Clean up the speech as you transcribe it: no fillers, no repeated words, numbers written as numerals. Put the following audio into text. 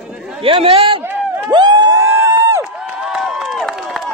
Yeah, man! Woo!